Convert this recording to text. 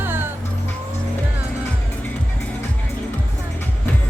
(no speech)